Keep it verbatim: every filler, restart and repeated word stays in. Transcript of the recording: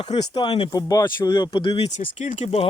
Христа і не побачили його. Подивіться, скільки багато.